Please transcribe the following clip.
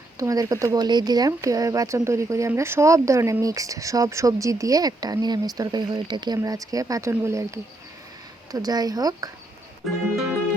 তোমাদেরকে তো বলেই দিলাম কীভাবে পাচন তৈরি করি আমরা। সব ধরনের মিক্সড সব সবজি দিয়ে একটা নিরামিষ তরকারি হয়, এটাকে আমরা আজকে পাচন বলি আর কি। তো যাই হোক।